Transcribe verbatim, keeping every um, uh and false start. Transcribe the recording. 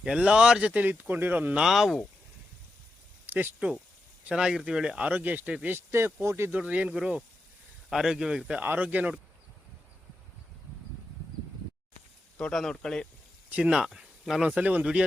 ಎಲ್ಲರ ಜೊತೆಲಿ ಇದ್ಕೊಂಡಿರೋ ನಾವು ಎಷ್ಟು ಚೆನ್ನಾಗಿರ್ತೀವಿ ಹೇಳಿ? ಆರೋಗ್ಯ ಎಷ್ಟೇ ಇರುತ್ತೆ. ಎಷ್ಟೇ ಕೋಟಿ ದುಡಿದ್ರೆ ಏನು ಗುರು, ಆರೋಗ್ಯವಾಗಿರುತ್ತೆ. ಆರೋಗ್ಯ ನೋಡ್, ತೋಟ ನೋಡ್ಕೊಳ್ಳಿ. ಚಿನ್ನ. ನಾನೊಂದ್ಸಲಿ ಒಂದು ವಿಡಿಯೋ.